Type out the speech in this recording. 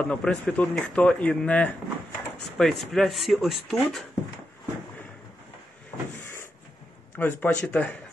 В принципі, тут ніхто і не спить. Сплять всі ось тут. Ось бачите.